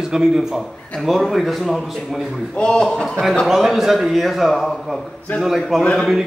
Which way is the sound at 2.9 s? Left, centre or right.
Centre.